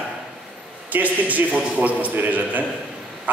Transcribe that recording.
Και στην ψήφο του κόσμου στηρίζεται.